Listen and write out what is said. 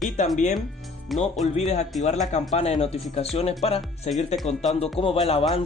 Y también no olvides activar la campana de notificaciones para seguirte contando cómo va el avance.